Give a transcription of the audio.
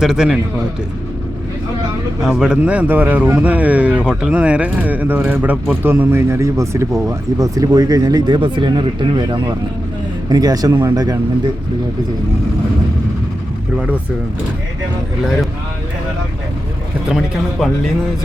അടുത്ത് തന്നെയാണ് ഫ്ലാറ്റ്. അവിടുന്ന് എന്താ പറയുക, റൂമിൽ നിന്ന് ഹോട്ടലിൽ നിന്ന് നേരെ എന്താ പറയുക ഇവിടെ പുറത്ത് വന്നു നിന്ന് കഴിഞ്ഞാൽ ഈ ബസ്സിൽ പോവുക. ഈ ബസ്സിൽ പോയി കഴിഞ്ഞാൽ ഇതേ ബസ്സിൽ തന്നെ റിട്ടേൺ വരാമെന്ന് പറഞ്ഞു. എനിക്ക് ക്യാഷൊന്നും വേണ്ട, ഗവൺമെൻറ് ഇതായിട്ട് ചെയ്യുന്നതാണ്. ഒരുപാട് ബസ്സുകളുണ്ട്. എല്ലാവരും എത്ര മണിക്കാണ് പള്ളിയെന്ന്?